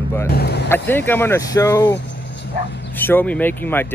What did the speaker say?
But I think I'm gonna show me making my